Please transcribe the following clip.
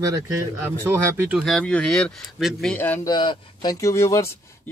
में रखे। I am so happy to have you here with me and thank you viewers.